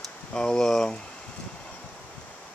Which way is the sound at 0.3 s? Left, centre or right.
Centre.